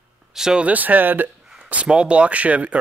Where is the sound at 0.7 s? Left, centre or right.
Right.